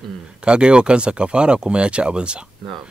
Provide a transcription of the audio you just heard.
Kaga yawa kansa kafara kuma ya ci abinsa.